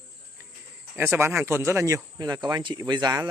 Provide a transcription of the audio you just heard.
Em sẽ bán hàng thuần rất là nhiều nên là các anh chị với giá là.